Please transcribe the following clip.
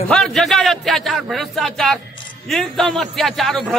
हर जगह अत्याचार, भ्रष्टाचार, एकदम अत्याचार।